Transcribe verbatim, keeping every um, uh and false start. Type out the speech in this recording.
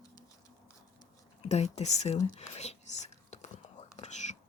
Дайте сили. Сили допомоги, прошу.